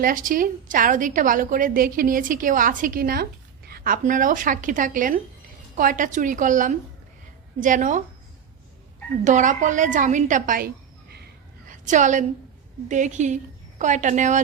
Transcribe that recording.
আসছি, চারদিকটা ভালো করে দেখে নিয়েছি কেউ আছে কি না। আপনারাও সাক্ষী থাকলেন কয়টা চুরি করলাম, যেন ধরা পড়লে জামিনটা পাই। চলেন দেখি কয়টা নেওয়া।